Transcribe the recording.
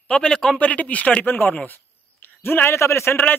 तपाईँले comparative study पनि गर्नुहोस्। जुन अहिले तपाईँले सेन्ट्रलाइज।